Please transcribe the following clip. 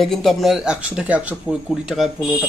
কিন্তু আপনার 100 থেকে 120 টাকা, 15 টাকা।